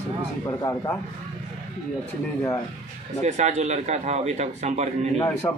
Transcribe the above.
किसी प्रकार का ये अच्छी नहीं है। उसके साथ जो लड़का था अभी तक संपर्क में नहीं? सब।